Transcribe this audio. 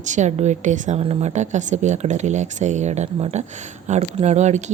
అడ్డు పెట్టేసామన్నమాట. కాసేపు అక్కడ రిలాక్స్ అయ్యాడు అనమాట, ఆడుకున్నాడు. వాడికి.